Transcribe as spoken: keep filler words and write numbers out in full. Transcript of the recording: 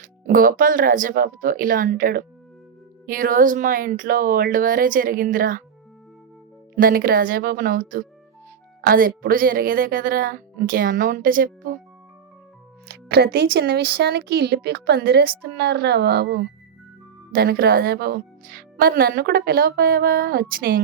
గోపాల్ రాజాబాబుతో ఇలా అంటాడు, ఈరోజు మా ఇంట్లో వరల్డ్ వారే జరిగిందిరా. దానికి రాజాబాబు నవ్వుతూ, అది ఎప్పుడు జరిగేదే కదరా, ఇంకేమన్నా ఉంటే చెప్పు. ప్రతి చిన్న విషయానికి ఇల్లు పీకి పందిరేస్తున్నారా బాబు. దానికి రాజాబాబు, మరి నన్ను కూడా పిలవపోయావా, వచ్చి నేను.